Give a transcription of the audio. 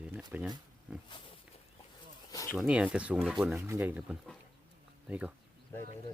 เนี่ยเป็นยัง ส่วนนี้จะสูงเหลือเปิ้นนะ มันใหญ่เหลือเปิ้น ได้ก่อ ได้ ได้ ได้